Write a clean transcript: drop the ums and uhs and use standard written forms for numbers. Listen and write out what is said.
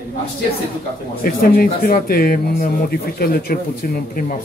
Aștept să duc acum. Extrem de inspirate modificările, cel puțin în prima.